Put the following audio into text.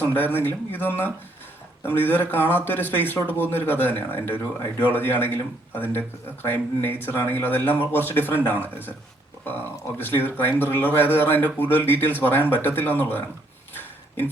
ഉണ്ടായിരുന്നെങ്കിലും ഇതൊന്ന് നമ്മൾ ഇതുവരെ കാണാത്തൊരു സ്പേസിലോട്ട് പോകുന്ന ഒരു കഥ തന്നെയാണ്. അതിന്റെ ഒരു ഐഡിയോളജി ആണെങ്കിലും അതിന്റെ ക്രൈം നേച്ചർ ആണെങ്കിലും അതെല്ലാം കുറച്ച് ഡിഫറെന്റ് ആണ്. ഒബ്വിയസ്ലി ഒരു ക്രൈം ത്രില്ലർ ആയത് കാരണം അതിന്റെ കൂടുതൽ ഡീറ്റെയിൽസ് പറയാൻ പറ്റത്തില്ല എന്നുള്ളതാണ്.